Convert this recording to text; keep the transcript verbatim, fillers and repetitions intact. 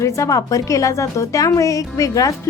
वापर केला जातो, त्यामुळे एक वेगळाच.